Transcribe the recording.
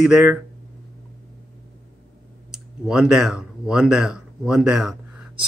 There? One down, one down, one down.